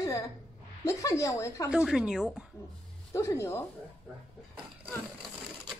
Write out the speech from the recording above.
是没看见，我也看不都是牛。嗯，都是牛。